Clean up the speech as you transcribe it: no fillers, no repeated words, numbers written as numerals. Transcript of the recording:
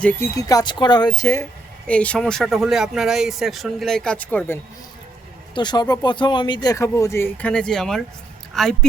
যে কি কি কাজ করা হয়েছে। এই সমস্যাটা হলে আপনারা এই সেকশনগুলাই কাজ করবেন। তো সর্বপ্রথম আমি দেখাবো যে এখানে যে আমার আইপি।